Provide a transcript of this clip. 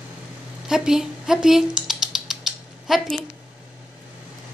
Happy, happy, happy.